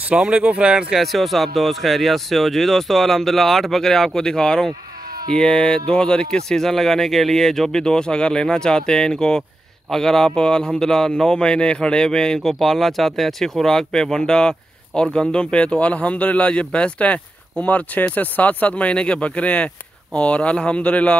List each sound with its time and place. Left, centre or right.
0.1 s speech: centre
0.9 s speech: centre